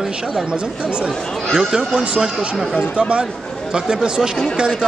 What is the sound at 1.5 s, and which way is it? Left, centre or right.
Speech, right.